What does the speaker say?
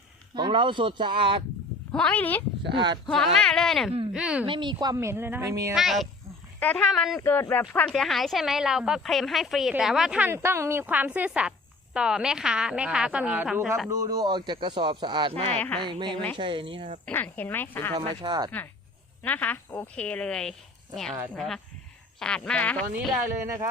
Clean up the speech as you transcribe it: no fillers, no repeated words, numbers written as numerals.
ของเราสดสะอาด หอมอีหลี สะอาด หอมมากเลยเนี่ย ไม่มีความเหม็นเลยนะคะ ไม่มีนะ ใช่ ครับ แต่ถ้ามันเกิดแบบความเสียหายใช่ไหมเราก็เคลมให้ฟรี แต่ว่าท่านต้องมีความซื่อสัตย์ต่อแม่ค้าแม่ค้าก็มีความ ดูครับ ซื่อสัตย์ ดูออกจากกระสอบสะอาดมาก ใช่ค่ะ ไม่ เห็นไหม ไม่ใช่อันนี้นะครับ นั่นเห็นไหมเป็น สะอาดมาก ธรรมชาติ น่ะนะคะ โอเคเลย เนี่ย สะอาดครับ นะคะสะอาดมาก สั่งตอนนี้ได้เลยนะครับ